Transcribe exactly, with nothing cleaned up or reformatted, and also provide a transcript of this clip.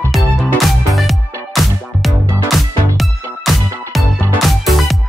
(no speech)